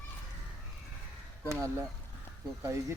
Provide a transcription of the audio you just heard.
ഒക്കെ നല്ല കഴുകി.